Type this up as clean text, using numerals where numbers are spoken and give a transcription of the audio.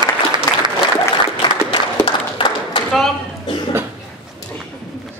Tom.